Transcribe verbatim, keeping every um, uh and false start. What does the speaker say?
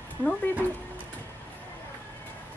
No, baby.